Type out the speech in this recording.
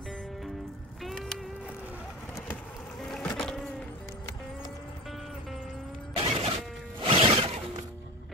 (no speech)